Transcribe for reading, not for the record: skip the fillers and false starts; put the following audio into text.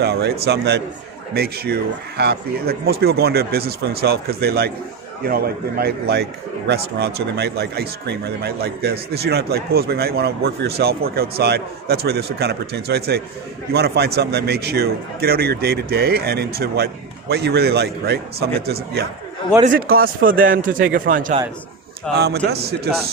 Right? Something that makes you happy. Like most people go into a business for themselves because they like, you know, like they might like restaurants or they might like ice cream or they might like this. This you don't have to like pools, but you might want to work for yourself, work outside. That's where this would kind of pertain. So I'd say you want to find something that makes you get out of your day-to-day and into what you really like, right? Something that doesn't, yeah. What does it cost for them to take a franchise? With us, it just